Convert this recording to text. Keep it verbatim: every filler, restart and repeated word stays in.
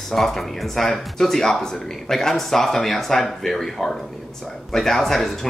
Soft on the inside. So it's the opposite of me. Like I'm soft on the outside, very hard on the inside. Like the outside is a